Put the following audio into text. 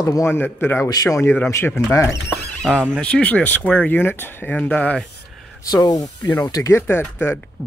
The one that I was showing you that I'm shipping back. It's usually a square unit, and so, you know, to get that